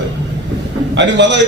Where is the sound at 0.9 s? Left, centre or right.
Right.